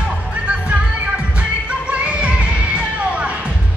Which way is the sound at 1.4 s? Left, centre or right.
Right.